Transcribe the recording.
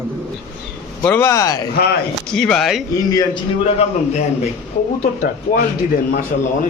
বড় ভাই। ভাই। কি ভাই? ইন্ডিয়ান চিনিগুড়া কালদম দেন ভাই, কবুতরটা কোয়ালিটি দেন, মাশাআল্লাহ অনেক।